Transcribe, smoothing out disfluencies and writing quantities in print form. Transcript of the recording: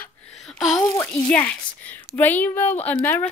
Oh yes, Rainbow America.